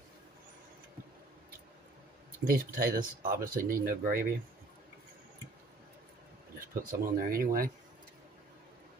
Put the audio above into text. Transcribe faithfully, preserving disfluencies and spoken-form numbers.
These potatoes obviously need no gravy. I just put some on there anyway.